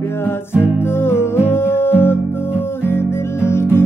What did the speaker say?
प्यास तो तू ही दिल की।